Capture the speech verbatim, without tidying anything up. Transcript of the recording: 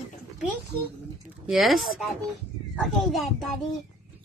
Yes? Daddy. Okay, Dad, Daddy.